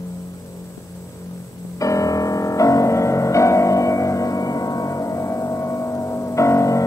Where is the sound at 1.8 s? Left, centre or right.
Left.